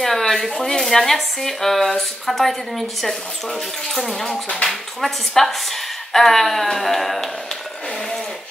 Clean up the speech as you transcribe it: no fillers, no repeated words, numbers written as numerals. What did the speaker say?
Les produits l'année dernière, c'est ce printemps-été 2017. En soi, je trouve très mignon, donc ça ne me traumatise pas.